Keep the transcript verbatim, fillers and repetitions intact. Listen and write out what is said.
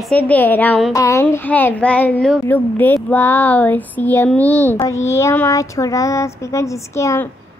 ऐसे दे रहा हूँ। And have a look look this, wow, it's yummy. और ये हमारा छोटा सा स्पीकर जिसके हम।